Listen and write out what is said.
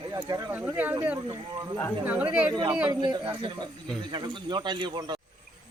ഞങ്ങൾ രാവിലെ അറിഞ്ഞു. ഞങ്ങളൊരു 7 മണി കഴിഞ്ഞ് അറിഞ്ഞപ്പോൾ. ഇങ്ങോട്ടല്ലേ പോണ്ടത്.